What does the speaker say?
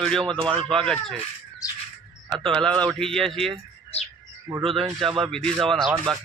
વિડીયોમાં તમારું સ્વાગત છે. આ તો વહેલા વહેલા ઉઠી ગયા છીએ. મોઢું ધોઈને ચા બા પીધી, જવા નાવાનું બાકી.